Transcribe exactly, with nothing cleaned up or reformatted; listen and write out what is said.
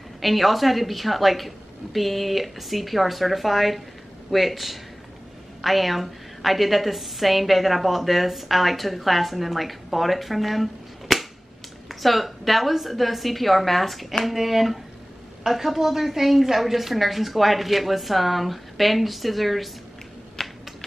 And you also had to become like be C P R certified, which I am. I did that the same day that I bought this. I like took a class and then like bought it from them. So that was the C P R mask. And then a couple other things that were just for nursing school I had to get was some bandage scissors.